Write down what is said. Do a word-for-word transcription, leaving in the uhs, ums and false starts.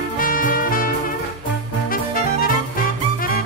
(no speech)